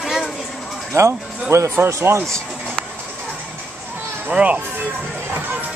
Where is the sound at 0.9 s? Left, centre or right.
Right.